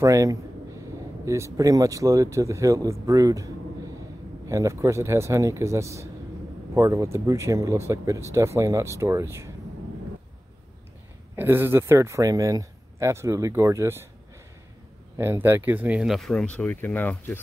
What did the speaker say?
Frame is pretty much loaded to the hilt with brood, and of course it has honey because that's part of what the brood chamber looks like, but it's definitely not storage. And this is the third frame in, absolutely gorgeous, and that gives me enough room so we can now just